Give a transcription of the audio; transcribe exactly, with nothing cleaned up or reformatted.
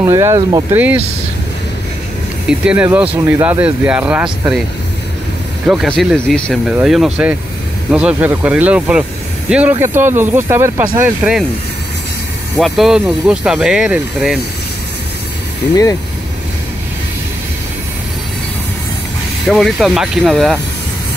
Unidades motriz y tiene dos unidades de arrastre. Creo que así les dicen, ¿verdad? Yo no sé, no soy ferrocarrilero, pero yo creo que a todos nos gusta ver pasar el tren. O a todos nos gusta ver el tren. Y mire, qué bonitas máquinas, ¿verdad?